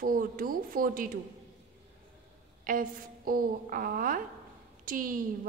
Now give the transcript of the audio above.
4 2 42. FORTY.